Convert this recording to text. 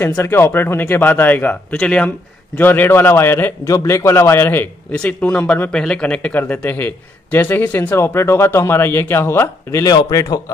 Sensor के operate होने के बाद आएगा। तो चलिए हम जो रेड वाला वायर है, जो ब्लैक वाला वायर है, इसे 2 नंबर में पहले कनेक्ट कर देते हैं। जैसे ही सेंसर ऑपरेट होगा तो हमारा ये क्या होगा, रिले ऑपरेट हो।